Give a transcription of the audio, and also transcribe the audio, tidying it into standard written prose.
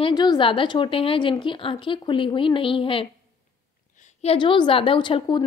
हैं जो ज़्यादा छोटे हैं, जिनकी आंखें खुली हुई नहीं हैं या जो ज़्यादा उछल कूद।